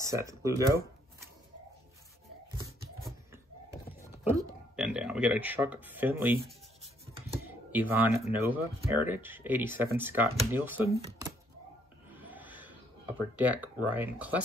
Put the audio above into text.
Seth Lugo. And down. We got a Chuck Finley, Ivan Nova Heritage, 87 Scott Nielsen. Upper Deck, Ryan Klesla.